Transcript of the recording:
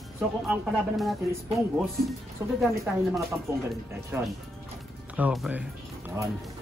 So kung ang kalaban naman natin is fungus, so gagamit tayo ng mga pang-fungal infection. Okay. Yun.